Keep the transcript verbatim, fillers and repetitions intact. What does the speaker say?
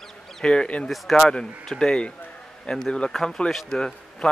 here in this garden today, and they will accomplish the